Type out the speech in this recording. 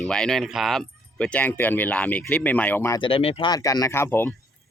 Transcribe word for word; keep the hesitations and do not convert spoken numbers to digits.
ไว้ด้วยนะครับ เพื่อแจ้งเตือนเวลามีคลิปใหม่ๆออกมาจะได้ไม่พลาดกันนะครับผม